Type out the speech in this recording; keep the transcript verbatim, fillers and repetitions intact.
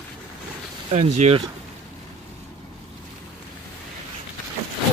Anjir.